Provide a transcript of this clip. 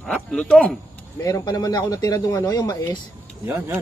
Lutong. Meron pa naman ako natira doon ano, yung mais. Yan.